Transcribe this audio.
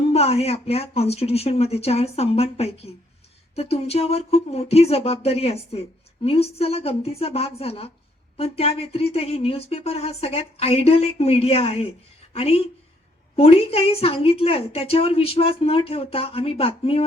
स्तंभ आहे आपल्या कॉन्स्टिट्यूशनमध्ये, चार स्तंभांपैकी. तर तुमच्यावर खूप मोठी जबाबदारी असते. न्यूज चला गमतीचा भाग झाला, पण त्या व्यतिरिक्तही न्यूजपेपर हा सगळ्यात आयडल एक मीडिया आहे आणि कोणी काही सांगितलं त्याच्यावर विश्वास न ठेवता आम्ही बातमीवर.